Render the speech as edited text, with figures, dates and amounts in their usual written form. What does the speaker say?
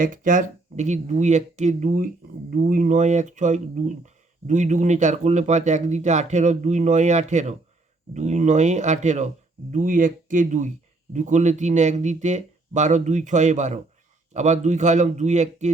1 4, দেখি 2 1 2, 2 9 1 6, 2 2 দুগুণে 4 করলে 5, 1 দিতে 18, 2 9 18, 2 9 18, 2 1 2, 2 করলে 3, 1 দিতে 12, 2 6 12, আবার 2 খাওয়ালাম, 2 1।